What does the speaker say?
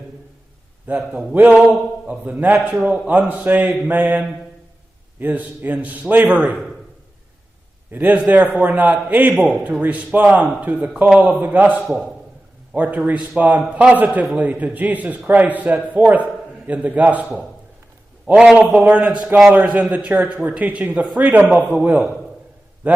That the will of the natural unsaved man is in slavery. It is therefore not able to respond to the call of the gospel or to respond positively to Jesus Christ set forth in the gospel. All of the learned scholars in the church were teaching the freedom of the will.